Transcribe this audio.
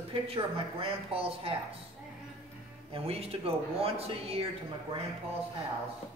A picture of my grandpa's house. And we used to go once a year to my grandpa's house.